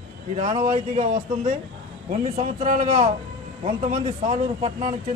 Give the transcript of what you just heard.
ఇది ఆనవాయితీగా వస్తుంది. కొన్ని సంవత్సరాలుగా కొంతమంది సాలూరు పట్టణానికి చెందిన